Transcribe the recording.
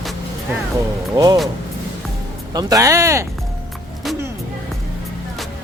โอ้โห ตำแตร